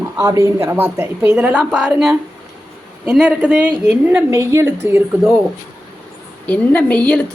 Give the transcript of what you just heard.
அப்படிங்கிற வார்த்தை. இப்போ இதிலெல்லாம் பாருங்கள் என்ன இருக்குது, என்ன மெய்யெழுத்து இருக்குதோ, என்ன மெய்யெழுத்து.